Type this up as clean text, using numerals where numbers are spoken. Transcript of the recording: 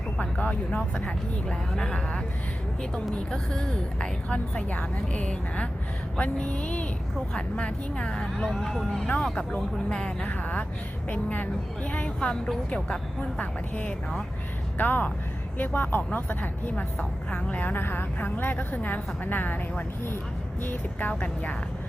ครูขวัญก็อยู่นอกสถานที่อีกแล้วนะคะ ที่ตรงนี้ก็คือไอคอนสยามนั่นเองนะ วันนี้ครูขวัญมาที่งานลงทุนนอกกับลงทุนแมนนะคะ เป็นงานที่ให้ความรู้เกี่ยวกับหุ้นต่างประเทศเนาะก็เรียกว่าออกนอกสถานที่มา 2 ครั้งแล้วนะคะ ครั้งแรกก็คืองานสัมมนาในวันที่ 29 กันยา